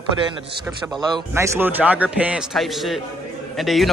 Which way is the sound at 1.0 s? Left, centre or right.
Centre.